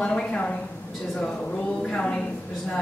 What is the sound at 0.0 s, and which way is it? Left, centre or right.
Speech, centre.